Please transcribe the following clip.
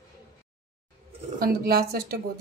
ಒಂದು ಗ್ಲಾಸಷ್ಟು ಗೋಧಿ.